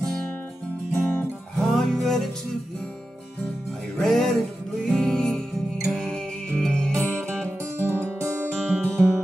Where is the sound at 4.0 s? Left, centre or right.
Centre.